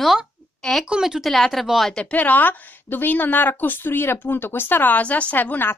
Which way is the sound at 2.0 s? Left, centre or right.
Left.